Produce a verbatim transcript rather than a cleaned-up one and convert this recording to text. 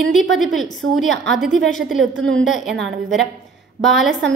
ഹിന്ദി പതിപ്പിൽ സൂര്യ അതിഥി വേഷത്തിലെത്തുന്നുണ്ട് എന്നാണ് വിവരം. ബാലസമി.